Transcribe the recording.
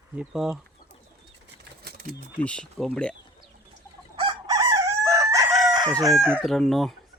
हे पहा, देशी कोंबड्या कशा आहेत मित्रांनो.